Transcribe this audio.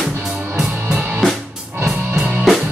(no speech)